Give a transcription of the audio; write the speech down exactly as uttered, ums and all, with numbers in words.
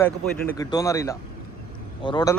Back പോയിട്ടുണ്ട്, കിട്ടുമോന്നറിയില്ല. ഓരോടെല്ലാം.